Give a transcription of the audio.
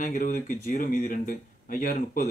20க்கு 0 மீதி 2, 5000 30.